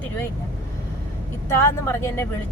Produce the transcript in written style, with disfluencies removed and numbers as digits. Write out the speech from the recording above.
രൂപയില്ല. ഇത്താന്ന് പറഞ്ഞ് എന്നെ വിളിച്ചു.